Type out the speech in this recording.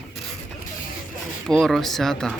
Поросята.